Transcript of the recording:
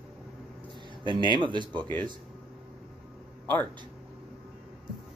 The name of this book is Art.